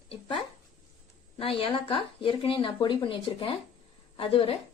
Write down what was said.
இப்போ நான் ஏலக்காய் ஏற்கனவே நான் பொடி பண்ணி வச்சுருக்கேன், அது ஒரு